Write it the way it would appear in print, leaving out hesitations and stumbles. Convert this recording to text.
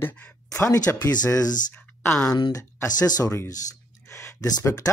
Furniture pieces and accessories. The spectacular